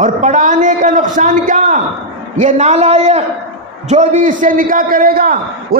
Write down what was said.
और पढ़ाने का नुकसान क्या? ये नालायक जो भी इससे निकाह करेगा।